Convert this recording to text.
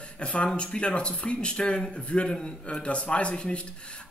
Erfahrenen Spieler noch zufriedenstellen würden, das weiß ich nicht.